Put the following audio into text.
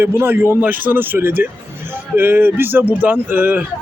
Buna yoğunlaştığını söyledi. Biz de buradan